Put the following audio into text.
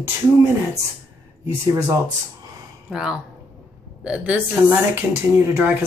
2 minutes, you see results. Wow. This is... And let it continue to dry, because